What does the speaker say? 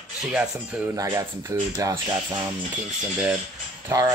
She got some food and I got some food. Josh got some. Kingston did. Tara.